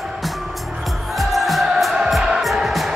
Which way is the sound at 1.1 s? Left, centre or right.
Centre.